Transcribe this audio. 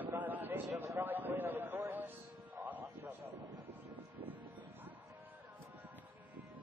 Time change on the clock, playing on the court. Off.